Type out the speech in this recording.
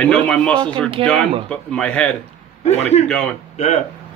I know my muscles are done, but in my head, I want to keep going. Yeah.